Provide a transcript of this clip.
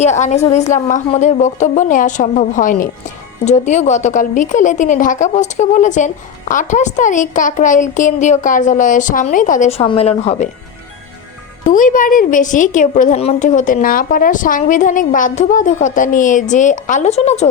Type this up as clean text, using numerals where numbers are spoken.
আনিসুল ইসলাম মাহমুদের বক্তব্য নেওয়া সম্ভব হয়নি। যদিও গতকাল বিকেলে তিনি ঢাকা পোস্টকে বলেছেন, 28 তারিখ কাকরাইল কেন্দ্রীয় কার্যালয়ের সামনেই তাদের সম্মেলন হবে। দুইবারের বেশি কেউ প্রধানমন্ত্রী হতে না পারার সাংবিধানিক বাধ্যবাধকতা নিয়ে যে আলোচনা।